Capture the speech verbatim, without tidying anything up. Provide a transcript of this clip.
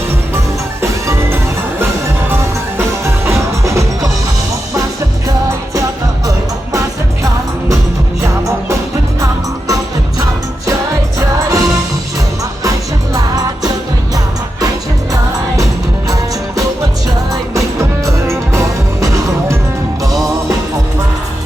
ออกมาสักเคยเธอก็เอ่ยออกมาสักคำอย่าบอกผมเพิ่งทำเอาแต่ทำเฉยเฉยอย่ามาอายฉันลาเธอก็อย่ามาอายฉันเลยหากฉันกลัวว่าเฉยไม่ต้องเอ่ยตรงตรงบอกออกมา